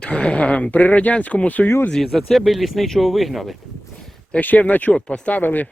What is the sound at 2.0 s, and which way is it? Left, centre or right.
Speech, centre.